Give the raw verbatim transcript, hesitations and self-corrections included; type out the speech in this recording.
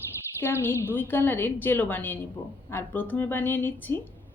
আজকে আমি দুই কালারের জেলো বানিয়ে নিব। আর প্রথমে বানিয়ে নিচ্ছি।